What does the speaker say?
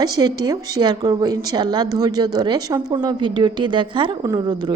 সেটিও শেয়ার করব ইনশাআল্লাহ। ধৈর্য ধরে সম্পূর্ণ ভিডিওটি দেখার অনুরোধ রইল।